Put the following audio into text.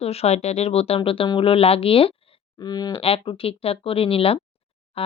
তো সোয়েটারের বোতাম টোতামগুলো লাগিয়ে একটু ঠিকঠাক করে নিলাম।